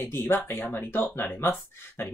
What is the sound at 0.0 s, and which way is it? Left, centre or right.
Speech, left.